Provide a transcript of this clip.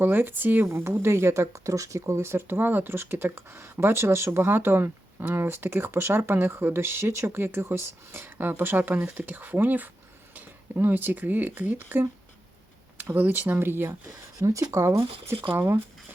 Колекції буде, я так трошки коли сортувала, трошки так бачила, що багато ось таких пошарпаних дощечок, якихось пошарпаних таких фонів. Ну і ці квітки. Велична мрія. Ну, цікаво, цікаво.